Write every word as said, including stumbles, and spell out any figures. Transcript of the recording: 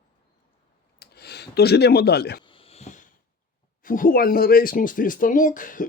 Тож ідемо далі. Фугувально-рейсмусний станок.